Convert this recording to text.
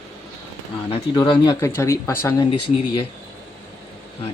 Nanti diorang ni akan cari pasangan dia sendiri eh.